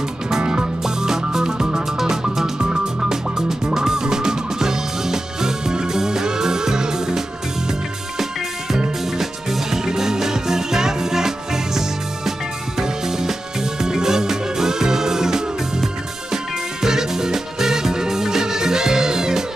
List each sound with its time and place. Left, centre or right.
0.4 s music: right
8.7 s music: centre